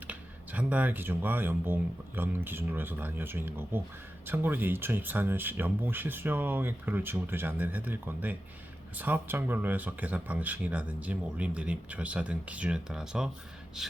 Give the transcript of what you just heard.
한 달 기준과 연봉 연 기준으로 해서 나뉘어져 있는 거고, 참고로 이제 2024년 연봉 실수령액표를 지금부터 이제 안내를 해드릴 건데, 사업장별로 해서 계산 방식이라든지 뭐 올림 내림, 절사 등 기준에 따라서.